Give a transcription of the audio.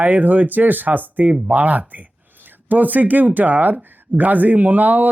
দায়ের হয়েছে শাস্তি বাড়াতে। প্রসিকিউটর গাজী মোনাওয়ার।